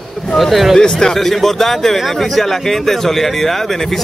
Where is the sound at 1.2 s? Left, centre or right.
Centre.